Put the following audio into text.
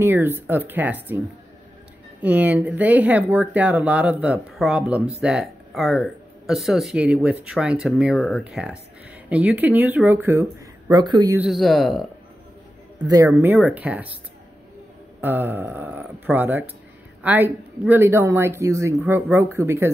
Years of casting, and they have worked out a lot of the problems that are associated with trying to mirror or cast. And you can use Roku. Roku uses their Miracast product. I really don't like using Roku because